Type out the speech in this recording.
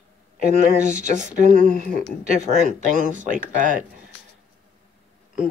And there's just been different things like that.